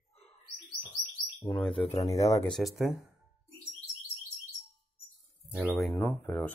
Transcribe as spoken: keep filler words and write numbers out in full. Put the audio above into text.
Uno es de otra nidada, que es este. Ya lo veis, ¿no? Pero